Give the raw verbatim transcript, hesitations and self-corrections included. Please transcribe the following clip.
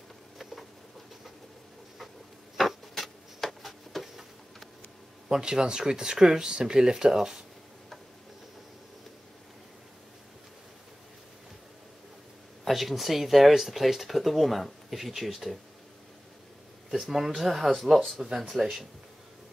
Once you've unscrewed the screws, simply lift it off. As you can see, there is the place to put the wall mount, if you choose to. This monitor has lots of ventilation.